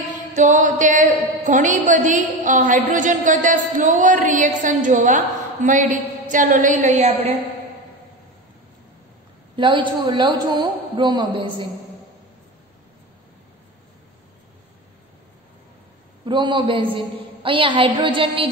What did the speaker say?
તો તે ઘણી બધી હાઇડ્રોજન કરતાં સ્લોવર રિએક્શન જોવા મળી. ચાલો લઈ લઈએ આપણે. લઉં છું હું બ્રોમોબેન્ઝીન. બ્રોમોબેન્ઝીન અહીંયા હાઇડ્રોજનની